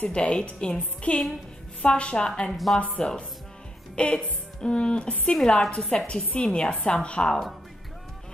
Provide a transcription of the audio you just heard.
Exudate in skin, fascia and muscles. It's similar to septicemia somehow.